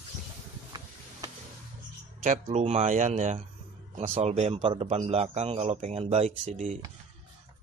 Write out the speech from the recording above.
Cat lumayan ya, ngesol bumper depan belakang kalau pengen baik sih di.